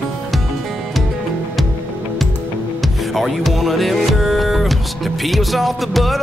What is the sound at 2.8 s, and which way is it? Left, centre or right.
Music, centre.